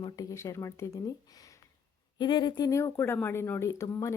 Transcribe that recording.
ಒಟ್ಟಿಗೆ ಶೇರ್ ಮಾಡ್ತಿದ್ದೀನಿ. ಇದೇ ರೀತಿ ನೀವು ಕೂಡ ಮಾಡಿ ನೋಡಿ, ತುಂಬಾ.